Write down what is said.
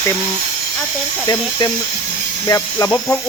เต็ม เอาเต็ม เต็ม เต็มแบบระบบของ